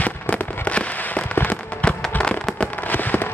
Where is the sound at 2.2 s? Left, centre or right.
Centre.